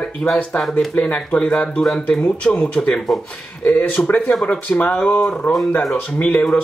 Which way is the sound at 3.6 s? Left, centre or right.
Left.